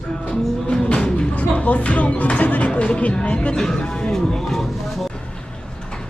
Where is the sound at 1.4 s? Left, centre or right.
Left.